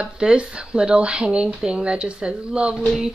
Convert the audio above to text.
This little hanging thing that just says lovely.